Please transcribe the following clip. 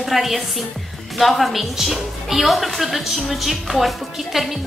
Compraria sim novamente. E outro produtinho de corpo que terminou.